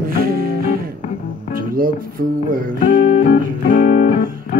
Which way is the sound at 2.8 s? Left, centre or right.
Left.